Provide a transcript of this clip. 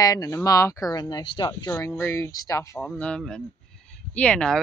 And a marker, and they start drawing rude stuff on them, and you know,